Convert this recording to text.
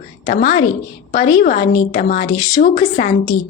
તમારી પરિવારની તમારી સુખ શાંતિ.